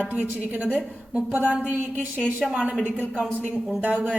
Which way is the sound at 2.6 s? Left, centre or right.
Right.